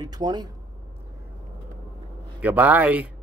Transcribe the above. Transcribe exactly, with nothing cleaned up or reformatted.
twenty. Goodbye.